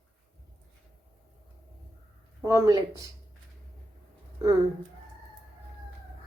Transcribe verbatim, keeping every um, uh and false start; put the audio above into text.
Omelette.